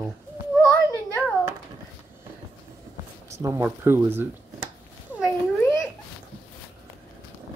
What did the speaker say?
Want to know. It's no more poo, is it? Maybe.